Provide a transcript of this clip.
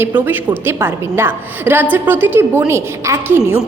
প্রবেশ করতে পারবেন না। রাজ্যের প্রতিটি বনে একই নিয়ম।